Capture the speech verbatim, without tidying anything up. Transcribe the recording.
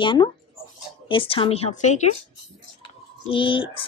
Es Tommy Hilfiger. Y